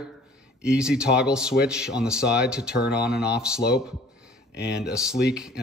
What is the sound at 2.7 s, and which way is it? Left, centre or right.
Speech, left.